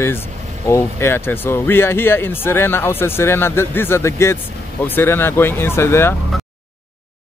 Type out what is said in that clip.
Of Airtel. So we are here in Serena, outside Serena. These are the gates of Serena going inside there.